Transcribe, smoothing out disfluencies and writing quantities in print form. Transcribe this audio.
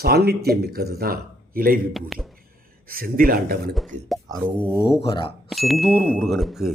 சாநித்தியம் மிக்கது தான் இலை விபூதி. செந்திலாண்டவனுக்கு அரோகரா, செந்தூர் முருகனுக்கு.